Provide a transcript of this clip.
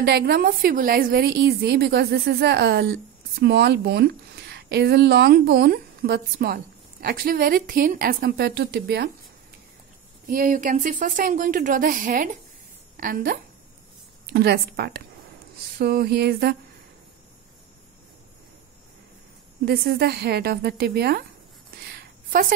The diagram of fibula is very easy because this is a small bone. It is a long bone but small. Actually very thin as compared to tibia. Here you can see, first I am going to draw the head and the rest part. So here is this is the head of the tibia. First